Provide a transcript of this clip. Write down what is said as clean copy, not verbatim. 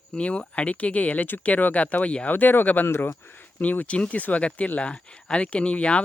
ನೀವು ಅಡಿಕೆಗೆ ಎಲೆಚುಕ್ಕೆ ರೋಗ ಅಥವಾ ಯಾವುದೇ ರೋಗ ಬಂದರೂ ನೀವು ಚಿಂತಿಸುವ ಅಗತ್ಯ ಇಲ್ಲ. ಅದಕ್ಕೆ ನೀವು ಯಾವ.